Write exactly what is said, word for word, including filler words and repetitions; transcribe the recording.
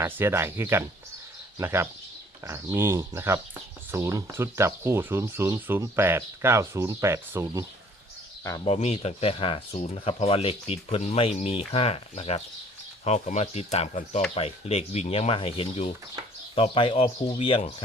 เสียดายคือกัน นะครับอ่ามีนะครับศูนย์ชุดจับคู่ ศูนย์ ศูนย์ ศูนย์ แปด เก้า ศูนย์ แปด ศูนย์ อ่าบอมี่ตั้งแต่ห้าศูนย์นะครับเพราะว่าเลขติดเพิ่นไม่มีห้านะครับ เฮาก็มาติดตามกันต่อไปเลขวิ่งยังมาให้เห็นอยู่ ต่อไปอภูเวียง